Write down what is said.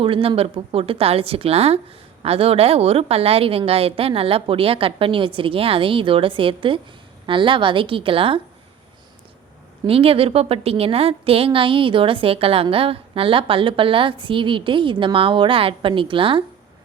உளுந்தம்பருப்பு போட்டு தாளிச்சிக்கலாம். அதோட ஒரு பல்லாரி வெங்காயத்தை நல்லா பொடியாக கட் பண்ணி வச்சுருக்கேன். அதையும் இதோட சேர்த்து நல்லா வதக்கிக்கலாம். நீங்கள் விருப்பப்பட்டீங்கன்னா தேங்காயும் இதோட சேர்க்கலாங்க. நல்லா பல்லு பல்லாக சீவிட்டு இந்த மாவோடு ஆட் பண்ணிக்கலாம்.